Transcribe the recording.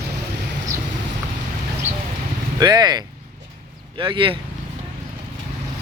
왜? 여기.